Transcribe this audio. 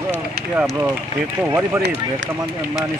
यो हाम्रो भेगको वरिपरि भेगका मानिस।